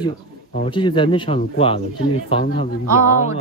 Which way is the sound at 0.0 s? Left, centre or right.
Centre.